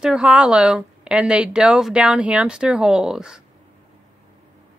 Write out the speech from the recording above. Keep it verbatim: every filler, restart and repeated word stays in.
Hollow, and they dove down hamster holes.